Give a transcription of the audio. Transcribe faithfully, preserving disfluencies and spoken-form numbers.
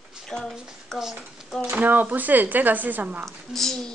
公公公。 No，不是，这个是什么？鸡。